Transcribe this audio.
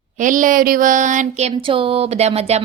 Hello everyone, કેમ છો બધા? મજામાં?